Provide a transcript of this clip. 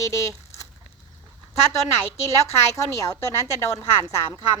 ดีๆ ถ้าตัวไหนกินแล้วคายข้าวเหนียวตัวนั้นจะโดนผ่านสามคำ